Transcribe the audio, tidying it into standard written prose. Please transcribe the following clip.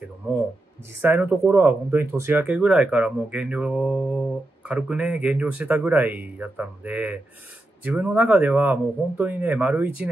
けども、実際のところは本当に年明けぐらいからもう減量、軽くね、減量してたぐらいだったので、自分の中ではもう本当にね、丸1年。